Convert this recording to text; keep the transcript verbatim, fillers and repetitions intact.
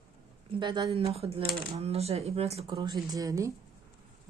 من بعد غادي ناخذ نرجع ابره الكروشي ديالي.